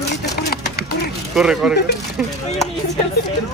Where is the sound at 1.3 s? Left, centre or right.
Centre.